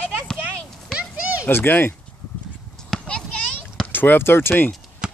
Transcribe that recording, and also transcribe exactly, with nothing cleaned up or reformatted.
Hey, that's game. That's game. That's game. twelve thirteen.